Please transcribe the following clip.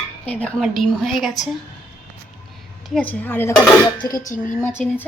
এই দেখো আমার ডিম হয়ে গেছে, ঠিক আছে। আর এই দেখো বাজার থেকে চিংড়ি মাছ এনেছে।